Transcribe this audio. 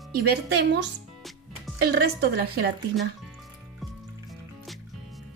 Y vertemos el resto de la gelatina.